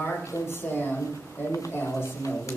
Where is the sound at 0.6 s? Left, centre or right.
Left.